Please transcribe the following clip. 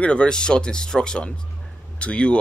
A very short instruction to you.